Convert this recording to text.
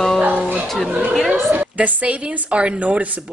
To the movie theaters. The savings are noticeable.